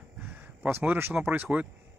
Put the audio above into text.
Посмотрим, что там происходит.